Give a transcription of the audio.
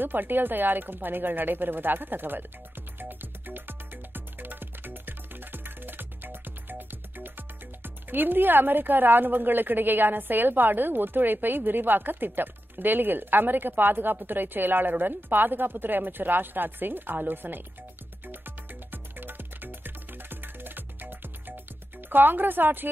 பட்டியல் தயாரிக்கும் பணிகள் நடைபெறுவதாக தகவல். இந்திய அமெரிக்க ராணுவங்களுக்கிடையேயான செயல்பாடு ஒத்துழைப்பை விரிவாக்க திட்டம். டெல்லியில் அமெரிக்க பாதுகாப்புத்துறை செயலாளருடன் பாதுகாப்புத்துறை அமைச்சர் ராஜ்நாத் சிங் ஆலோசனை. காங்கிரஸ் ஆட்சியில்.